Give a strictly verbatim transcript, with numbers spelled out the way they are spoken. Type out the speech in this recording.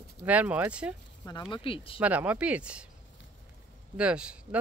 Wer meitsje. Mar dan mei Peach. Mar dan mei Peach. Dus dat.